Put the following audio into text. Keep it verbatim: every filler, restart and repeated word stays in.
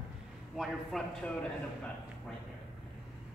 You want your front toe to end up about right there.